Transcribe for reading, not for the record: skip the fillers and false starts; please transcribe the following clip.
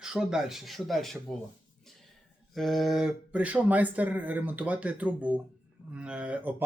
Що далі? Що далі було? Прийшов майстер ремонтувати трубу.